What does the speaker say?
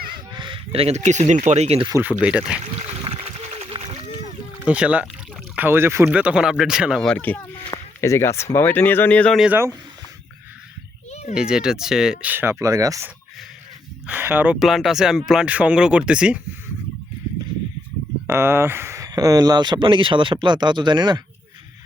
এটা কিন্তু কিছুদিন পরেই কিন্তু ফুল ফুটবে এটাতে, ইনশাল্লাহ। হাউজে ফুটবে তখন আপডেট জানাবো আর কি। এই যে গাছ, বাবা এটা নিয়ে যাও, নিয়ে যাও, নিয়ে যাও। এই যে এটা হচ্ছে শাপলার গাছ। আরও প্লান্ট আছে, আমি প্লান্ট সংগ্রহ করতেছি। লাল শাপলা নাকি সাদা শাপলা তাও তো জানি না।